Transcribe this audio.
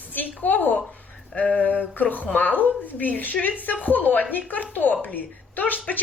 Стійкого крохмалу збільшується в холодній картоплі. Тож спочатку